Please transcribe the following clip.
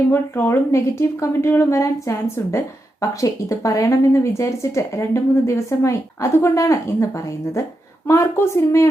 ട്രോളും negative കമന്റുകളും വരാൻ chance ഉണ്ട്. പക്ഷേ ഇത് പറയണമെന്ന് വിചാരിച്ചിട്ട് 2-3 ദിവസമായി, അതുകൊണ്ടാണ് ഇന്ന് പറയുന്നത്. മാർക്കോ സിനിമയാണ്.